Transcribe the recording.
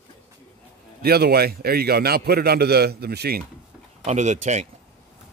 The other way. There you go. Now put it under the machine, under the tank.